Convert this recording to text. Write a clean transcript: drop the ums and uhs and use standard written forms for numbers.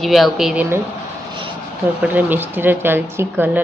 ଯିବେ ଆଉ କେଇ ଦିନ। ତ ଏପଟରେ ମିଷ୍ଟିର ଚାଲିଛି କଲର୍।